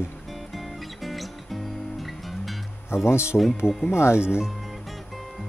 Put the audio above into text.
Avançou um pouco mais, né?